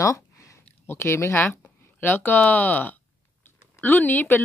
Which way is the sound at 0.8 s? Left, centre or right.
Left.